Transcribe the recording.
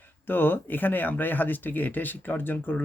তো এখানে আমরা এই হাদিস থেকে এটাই শিক্ষা অর্জন করলাম।